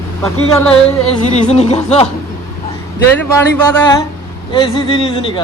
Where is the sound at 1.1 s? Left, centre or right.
Left.